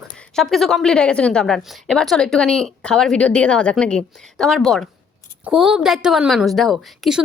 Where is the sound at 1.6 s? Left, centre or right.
Centre.